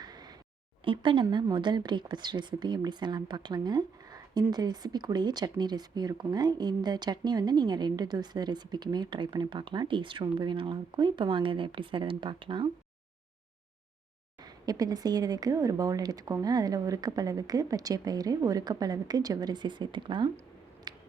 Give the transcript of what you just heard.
இப்போ நம்ம முதல் பிரேக்ஃபாஸ்ட் ரெசிபி எப்படி செய்யலாம்னு பார்க்கலாங்க. இந்த ரெசிபி கூடயே சட்னி ரெசிபி இருக்குங்க. இந்த சட்னி வந்து நீங்கள் ரெண்டு தோசை ரெசிபிக்குமே ட்ரை பண்ணி பார்க்கலாம். டேஸ்ட் ரொம்பவே நல்லாயிருக்கும். இப்போ வாங்க இதை எப்படி செய்கிறதுன்னு பார்க்கலாம். இப்போ இதை செய்கிறதுக்கு ஒரு பவுல் எடுத்துக்கோங்க. அதில் ஒரு கப் அளவுக்கு பச்சை பயிறு, ஒரு கப் அளவுக்கு ஜவ்வரிசி சேர்த்துக்கலாம்.